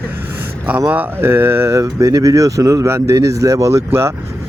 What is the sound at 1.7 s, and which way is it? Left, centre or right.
Speech, right.